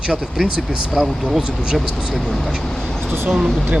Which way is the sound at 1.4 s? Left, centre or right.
Centre.